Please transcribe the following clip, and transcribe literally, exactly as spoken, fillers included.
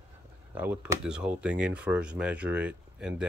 I would put this whole thing in first, measure it, and then.